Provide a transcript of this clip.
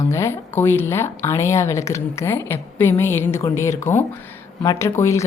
கோயிலில் அணையா விளக்கு இருக்குங்க, எப்பயுமே எரிந்து கொண்டே இருக்கும். மற்ற கோயில்கள்.